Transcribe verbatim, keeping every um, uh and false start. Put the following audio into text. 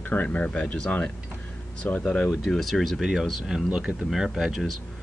Current merit badges on it. So I thought I would do a series of videos and look at the merit badges.